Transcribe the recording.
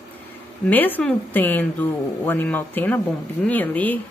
Mesmo tendo o animal tendo a bombinha ali,